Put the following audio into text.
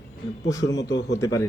পশুর মতো হতে পারি।